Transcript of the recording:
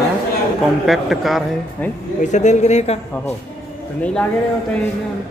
Compact car है, हैं? पैसा देल गे रहे का? हाँ हो। तो नहीं लागे रहे होते हैं।